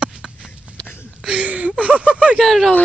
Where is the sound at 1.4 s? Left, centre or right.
Right.